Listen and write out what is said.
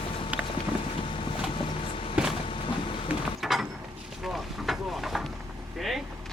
Окей.